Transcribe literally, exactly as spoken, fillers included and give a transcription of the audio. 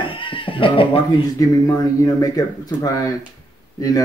Uh, why can't you just give me money? You know, make up some kind of, you know.